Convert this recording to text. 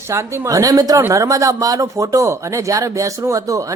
શાંતિ મળે. અને મિત્રો, નર્મદા બાનો ફોટો અને જ્યારે બેસણું હતું.